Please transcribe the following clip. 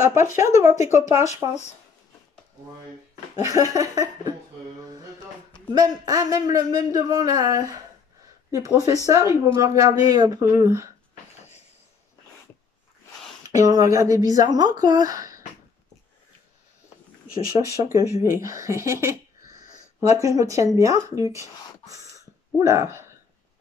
Va pas le faire devant tes copains, je pense. Ouais. Même devant les professeurs, ils vont me regarder un peu. Ils vont me regarder bizarrement, quoi. Je suis sûre que je vais. Faudra que je me tienne bien, Luc. Oula.